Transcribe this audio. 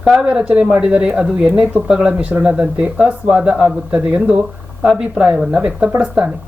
ಕಾವ್ಯ ರಚನೆ ಮಾಡಿದರೆ ಅದು ಎಣ್ಣೆ ತುಪ್ಪಗಳ ಮಿಶ್ರಣದಂತೆ ಅಸ್ವಾದ ಆಗುತ್ತದೆ ಎಂದು ಅಭಿಪ್ರಾಯವನ್ನು ವ್ಯಕ್ತಪಡಿಸ್ತಾನೆ.